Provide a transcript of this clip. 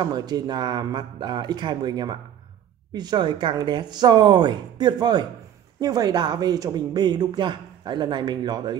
Ở trên mặt X20 anh em ạ. Bây giờ càng đét rồi, tuyệt vời. Như vậy đã về cho mình B nút nha. Đấy, lần này mình ló tới.